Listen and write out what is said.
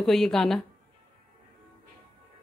देखो ये गाना।